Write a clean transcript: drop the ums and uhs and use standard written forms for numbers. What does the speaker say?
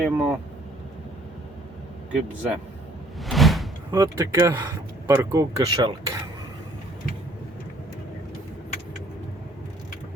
ГБЗ. От така парковка шелка.